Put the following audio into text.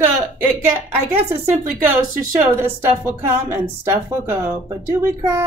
I guess it simply goes to show that stuff will come and stuff will go. But do we cry?